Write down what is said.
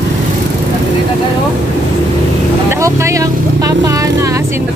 Dahok kayo ang papa na asin.